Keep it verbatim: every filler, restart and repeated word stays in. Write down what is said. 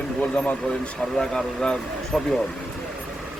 গোল জামা করেন, সাররা গাররা সবই হবে।